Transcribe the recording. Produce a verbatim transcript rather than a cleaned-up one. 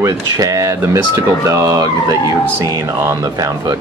With Chad, the mystical dog that you've seen on the Pound Foot.